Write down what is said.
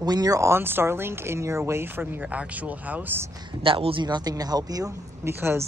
When you're on Starlink and you're away from your actual house, that will do nothing to help you because